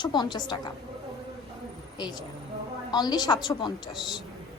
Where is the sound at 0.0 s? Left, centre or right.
Centre.